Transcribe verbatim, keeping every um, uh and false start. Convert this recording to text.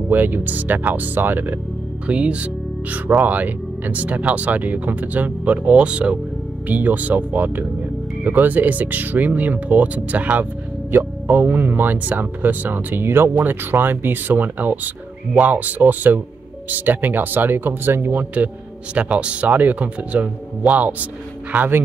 Where you'd step outside of it. Please try and step outside of your comfort zone, but also be yourself while doing it, because it is extremely important to have your own mindset and personality. You don't want to try and be someone else whilst also stepping outside of your comfort zone. You want to step outside of your comfort zone whilst having